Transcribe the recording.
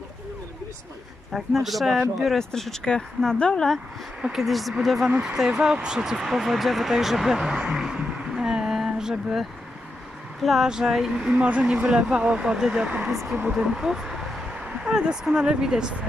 Tak, nasze biuro jest troszeczkę na dole, bo kiedyś zbudowano tutaj wał przeciwpowodziowy, tak żeby plaża i morze nie wylewało wody do pobliskich budynków, ale doskonale widać.